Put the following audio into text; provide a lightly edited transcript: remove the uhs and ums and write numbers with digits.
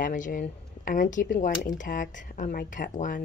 Damaging. And I'm keeping one intact. I might cut one.